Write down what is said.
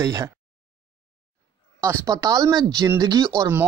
गई है। अस्पताल में जिंदगी और मौत।